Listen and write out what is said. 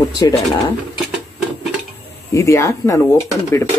ಮುಚ್ಚಿಡೋಣ. ಇದು ಯಾಕೆ ನಾನು ಓಪನ್ ಬಿಡಬೇಕು?